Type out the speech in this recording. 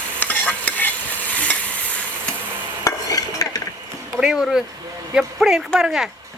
அப்படியே ஒரு எப்படி இருக்கு பாருங்க.